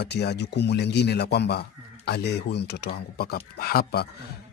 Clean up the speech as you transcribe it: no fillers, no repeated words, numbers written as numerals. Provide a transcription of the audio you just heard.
Ya jukumu lingine la kwamba alee huyu mtoto wangu mpaka hapa.